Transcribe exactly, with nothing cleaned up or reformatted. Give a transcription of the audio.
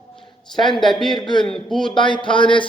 Sen de bir gün buğday tanesi.